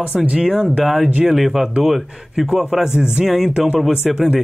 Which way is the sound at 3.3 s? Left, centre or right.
Centre.